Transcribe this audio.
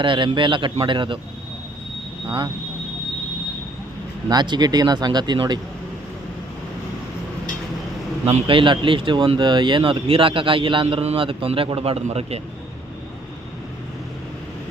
ರೆಂಬೆ ಎಲ್ಲ ಕಟ್ ಮಾಡಿರೋದು. ಹಾಂ, ನಾಚಿಕೆಟ್ಟಿನ ಸಂಗತಿ ನೋಡಿ. ನಮ್ಮ ಕೈಲಿ ಅಟ್ಲೀಸ್ಟ್ ಒಂದು ಏನು ಅದಕ್ಕೆ ನೀರು ಹಾಕೋಕ್ಕಾಗಿಲ್ಲ ಅಂದ್ರೂ ಅದಕ್ಕೆ ತೊಂದರೆ ಕೊಡಬಾರ್ದು ಮರಕ್ಕೆ.